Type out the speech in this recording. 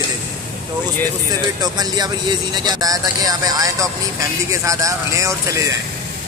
तो उससे फिर टोकन लिया। फिर ये सीन है कि बताया था कि यहाँ पे आए तो अपनी फैमिली के साथ आए, लें और चले जाएँ।